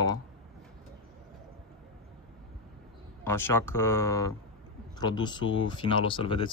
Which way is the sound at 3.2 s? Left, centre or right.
Centre.